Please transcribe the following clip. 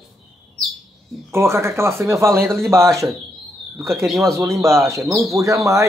Colocar com aquela fêmea valente ali de baixo, do caqueirinho azul ali embaixo. Não vou jamais.